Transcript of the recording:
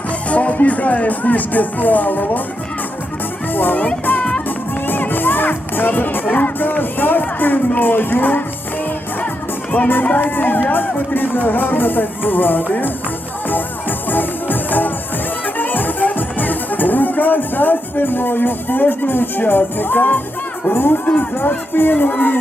Побігаємо трішки слаломом. Слалом. Рука за спиною. Пам'ятайте, як потрібно гарно танцювати. Рука за спиною в кожного учасника. Руку за спину. І